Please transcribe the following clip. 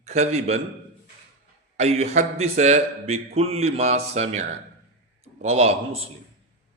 கதிபன் ஐ யுஹத்திஸ பிகுல்லி மா சமிஅ. ரவாஹு முஸ்லிம்.